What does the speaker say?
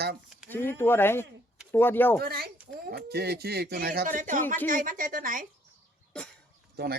ครับ ชี้ตัวไหน ตัวเดียว ตัวไหน ครับ ชี้อีก ชี้อีก ตัวไหนครับ ตัวไหนจะออก มั่นใจ มั่นใจตัวไหน ตัวไหน